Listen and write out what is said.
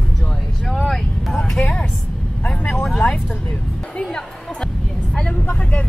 Joy. Joy. Who cares? I have my own life to live. Yes. Alam mo ba kagabi?